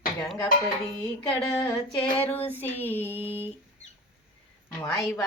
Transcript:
गंगा पलीकड चेरुसी माई.